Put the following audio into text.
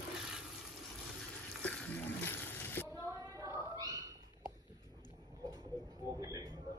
Ayan.